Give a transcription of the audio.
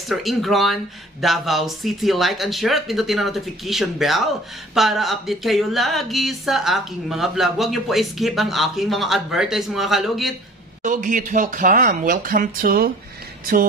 Ingron, Davao City. Like and share at pindutin ang notification bell para update kayo lagi sa aking mga vlog. Huwag niyo po skip ang aking mga advertise, mga kalugit. Kalugit, welcome! Welcome to